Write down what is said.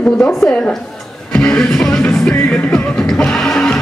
Beau danseur.